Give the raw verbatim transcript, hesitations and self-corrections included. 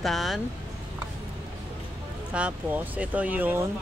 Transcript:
Tan. Tapos, ito yung